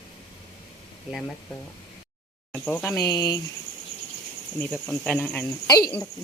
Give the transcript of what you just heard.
Salamat po. Ayan po kami. Kami papunta ng ano. Ay! Naku.